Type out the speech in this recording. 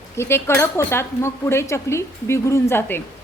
की ते कडक होतात, मग पुढे चकली बिघडून जाते.